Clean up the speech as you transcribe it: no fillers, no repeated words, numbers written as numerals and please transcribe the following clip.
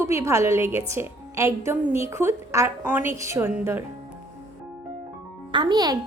খুবই ভালো লেগেছে, একদম নিখুঁত আর অনেক সুন্দর। আমি।